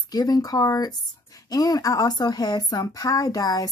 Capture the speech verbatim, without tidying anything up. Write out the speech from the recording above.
Giving cards. And I also had some pie dies.